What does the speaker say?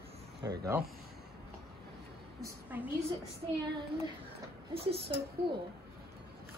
There you go. This is my music stand. This is so cool.